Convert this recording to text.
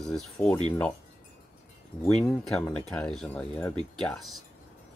There's 40 knot wind coming occasionally, you know, big gust.